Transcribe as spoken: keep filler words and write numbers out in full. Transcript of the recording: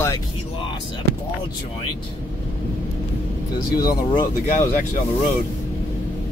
Like he lost a ball joint because he was on the road. The guy was actually on the road.